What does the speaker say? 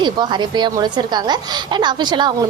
இப்போ ஹரிப்ரியா முடிச்சிருக்காங்க. அண்ட் அஃபிஷியலாக அவங்க.